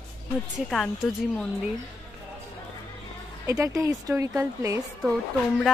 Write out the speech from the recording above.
হচ্ছে কান্তজি মন্দির। এটা একটা হিস্টোরিক্যাল প্লেস, তো তোমরা